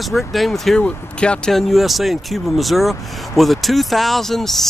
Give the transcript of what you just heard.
Rick Damuth here with Cowtown USA in Cuba, Missouri, with a 2000.